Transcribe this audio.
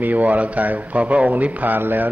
มีวรกายพอพระองค์นิพพานแล้ว